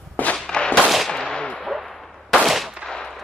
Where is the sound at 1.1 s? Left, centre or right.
Left.